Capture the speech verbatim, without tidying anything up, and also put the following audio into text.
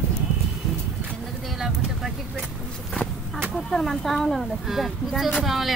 ఎందుకు దిగలేకపోతే బకెట్ పెట్టుకుంటే కూర్చొని మన తాములో కూర్చొని.